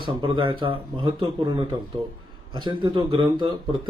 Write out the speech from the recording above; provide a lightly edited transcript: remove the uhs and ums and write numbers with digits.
संप्रदायाचा महत्त्वपूर्ण ठरतो. असेल तर तो ग्रंथ प्रत्येक.